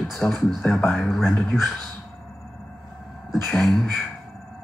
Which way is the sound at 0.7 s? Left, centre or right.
Centre.